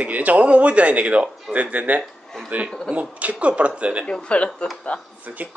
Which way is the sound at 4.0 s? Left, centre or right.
Left.